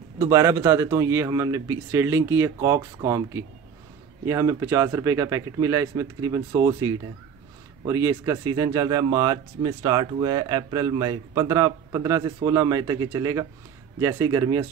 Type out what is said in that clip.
दोबारा बता देता हूँ, ये हमने सीडलिंग की है कॉक्सकॉम्ब की। ये हमें 50 रुपये का पैकेट मिला है, इसमें तकरीबन 100 सीड है। और ये इसका सीज़न चल रहा है, मार्च में स्टार्ट हुआ है, अप्रैल मई 15 से 16 मई तक ये चलेगा। जैसे ही गर्मियाँ।